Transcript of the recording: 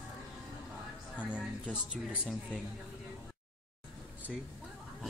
And then just do the same thing. See?